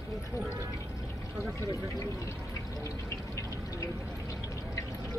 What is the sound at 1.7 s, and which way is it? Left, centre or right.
Speech, left.